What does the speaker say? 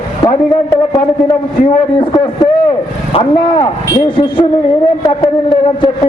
10 గంటల పని దినం జీవో తీసుకొస్తే అన్నా నీ శిష్యుని నేనేం తక్కువ తినలేదని చెప్పి.